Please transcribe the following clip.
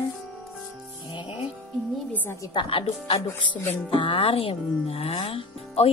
Oke, ini bisa kita aduk-aduk sebentar ya Bunda. Oh.